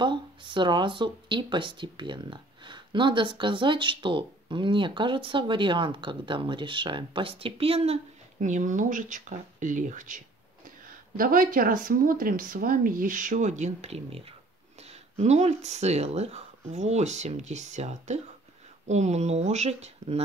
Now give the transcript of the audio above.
Сразу и постепенно. Надо сказать, что, мне кажется, вариант, когда мы решаем постепенно, немножечко легче. Давайте рассмотрим с вами еще один пример. 0,8 умножить на